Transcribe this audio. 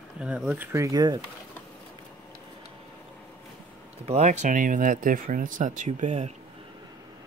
And it looks pretty good. The blacks aren't even that different. It's not too bad.